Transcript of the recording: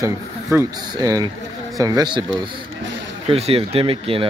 Some fruits and some vegetables, courtesy of Dimick and